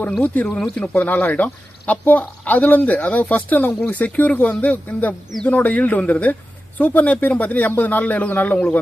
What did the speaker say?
ஒரு 120 130 நாள் ஆகிடும். அப்போ அதுலேருந்து அதாவது ஃபர்ஸ்ட் நான் உங்களுக்கு செக்யூருக்கு வந்து இந்த இதனோட ஈல்டு வந்துருது. சூப்பர் நேப்பியரும் பார்த்தீங்கன்னா 80 நாள்ல 70 நாள்ல உங்களுக்கு.